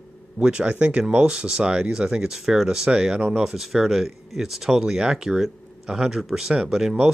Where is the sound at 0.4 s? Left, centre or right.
Centre.